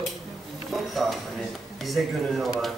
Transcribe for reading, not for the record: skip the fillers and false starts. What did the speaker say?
Yok da hani bize gönüllü olarak.